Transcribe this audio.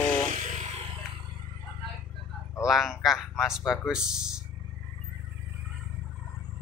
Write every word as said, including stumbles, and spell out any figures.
Langkah Mas Bagus.